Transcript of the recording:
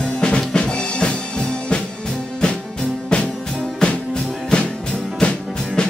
(no speech)